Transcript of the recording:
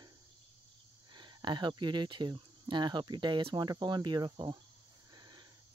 I hope you do too. And I hope your day is wonderful and beautiful.